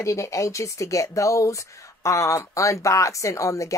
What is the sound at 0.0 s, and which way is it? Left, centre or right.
A woman's voice, left.